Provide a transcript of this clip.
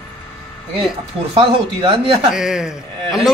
Enge a phur fal ho tih dan nia. An lo.